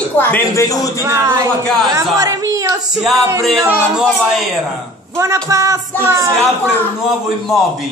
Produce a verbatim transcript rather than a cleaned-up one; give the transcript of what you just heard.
Benvenuti nella nuova casa. Amore mio, Si apre una nuova era. Buona Pasqua! Si apre un nuovo immobile.